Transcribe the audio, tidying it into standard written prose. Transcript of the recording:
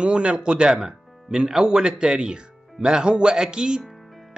القدامى من أول التاريخ. ما هو أكيد.